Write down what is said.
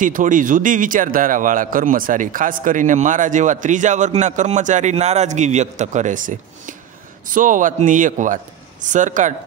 થોડી જુદી વિચારધારાવાળા કર્મચારી, ખાસ કરીને મારા જેવા ત્રીજા વર્ગના કર્મચારી નારાજગી વ્યક્ત કરે છે. 100 વાતની એક વાત, સરકાર.